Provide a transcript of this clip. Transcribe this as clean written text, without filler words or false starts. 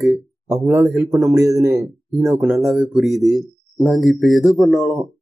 அவங்களால ஹெல்ப் பண்ண முடியாதுன்னு நீனாவுக்கு நல்லாவே புரியுது. நாங்கள் இப்போ எது பண்ணாலும்